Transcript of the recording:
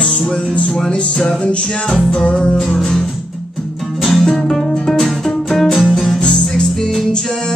Swim 27 Jennifers, 16.